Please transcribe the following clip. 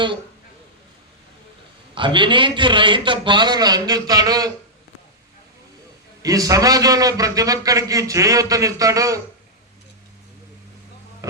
అవినీతి రహిత పాలన అందిస్తాడు. ఈ సమాజంలో ప్రతి ఒక్కరికి చేయూతనిస్తాడు.